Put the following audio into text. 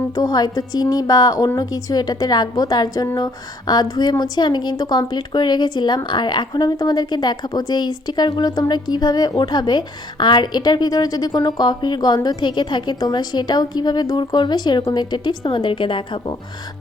কিন্তু হয়তো চিনি বা অন্য কিছু এটাতে রাখবো, তার জন্য ধুয়ে মুছে আমি কিন্তু কমপ্লিট করে রেখেছিলাম। আর এখন আমি তোমাদেরকে দেখাবো যে এই স্টিকারগুলো তোমরা কিভাবে ওঠাবে, আর এটার ভিতরে যদি কোনো কফির গন্ধ থেকে থাকে তোমরা সেটাও কিভাবে দূর করবে, সেরকম একটা টিপস তোমাদেরকে দেখাবো।